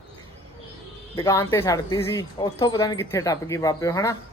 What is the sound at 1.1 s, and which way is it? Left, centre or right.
Speech, centre.